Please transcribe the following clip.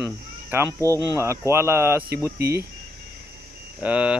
Kampung Kuala Sibuti.